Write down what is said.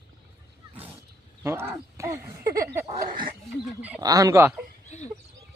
আহন কা।